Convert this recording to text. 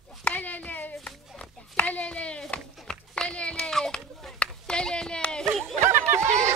Shelele. Shelele. Shelele. Shelele.